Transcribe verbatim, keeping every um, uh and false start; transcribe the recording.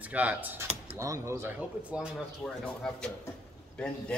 It's got long hose. I hope it's long enough to where I don't have to bend down.